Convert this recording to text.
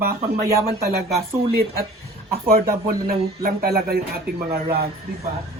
Pang mayaman talaga, sulit at affordable lang talaga yung ating mga rugs, di ba?